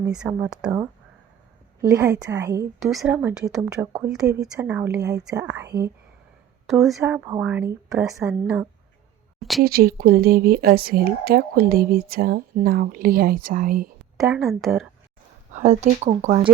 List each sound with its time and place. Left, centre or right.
0.0 s a woman's voice: centre
2.8 s a woman's voice: centre
6.7 s speech: centre
7.0 s a woman's voice: centre
9.6 s speech: right
14.2 s speech: centre
15.5 s speech: right